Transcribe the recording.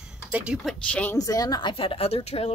They do put chains in. I've had other trailers.